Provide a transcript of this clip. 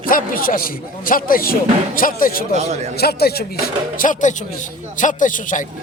2680, 2700, 2710, 2720, 2720, 2760।